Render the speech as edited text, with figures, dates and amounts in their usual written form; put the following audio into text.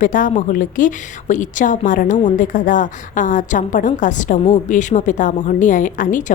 పితామహులకి ఇచ్ఛామరణం ఉంది కదా, చంపడం కష్టము భీష్మ పితామహుడిని అని.